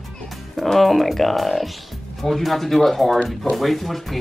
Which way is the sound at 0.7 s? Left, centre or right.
Centre.